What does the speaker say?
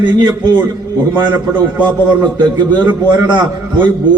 നീങ്ങിയപ്പോൾ ബഹുമാനപ്പെട്ട ഉപ്പാപ്പ പറഞ്ഞു, തെക്ബീർ പോരടാ, പോയി.